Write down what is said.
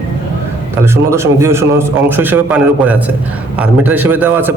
তাহলে 0.20 অংশ হিসেবে পানির উপরে আছে, আর মিটার হিসেবে দেওয়া আছে।